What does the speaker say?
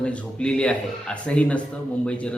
झोपलेली आहे असंही नसतं. मुंबईचे.